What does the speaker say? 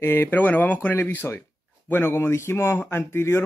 Pero bueno, vamos con el episodio. Bueno, como dijimos anteriormente,